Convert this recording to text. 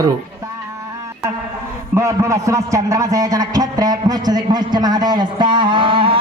భూర్భువస్సువశ్చంద్రమసే చ నక్షత్రేభ్యశ్చ దిగ్భ్యశ్చ మహతేజస్తాః.